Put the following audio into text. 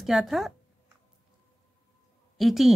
क्या था? 18।